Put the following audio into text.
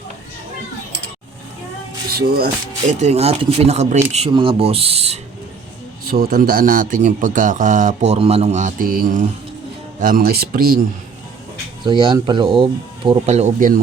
So ito yung ating pinaka brake shoe, mga boss. So tandaan natin yung pagkakaporma ng ating mga spring. So yan, paloob, puro paloob yan.